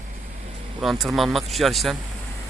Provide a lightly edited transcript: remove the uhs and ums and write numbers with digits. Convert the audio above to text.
Buradan tırmanmak gerçekten.